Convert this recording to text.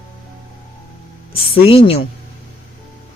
Синю.